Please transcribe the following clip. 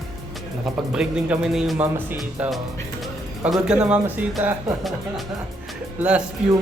Nakapag-break din kami ni Mama Sita. Oh. Pagod ka na, Mama Sita. Last few.